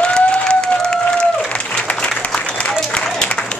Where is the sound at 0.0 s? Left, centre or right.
Left.